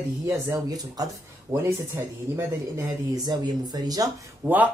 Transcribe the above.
هي زاوية القذف وليست هذه. لماذا؟ لأن هذه زاوية منفرجة.